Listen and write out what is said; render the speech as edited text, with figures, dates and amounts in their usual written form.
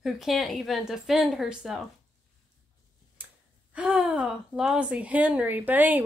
Who can't even defend herself. Oh, Lawsie Henry. But anyway.